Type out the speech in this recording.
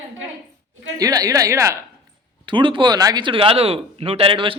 ఈడ ఈడ ఈడ చూడు పో, నాకు ఇచ్చుడు కాదు, నువ్వు టాయిలెట్ పోసి.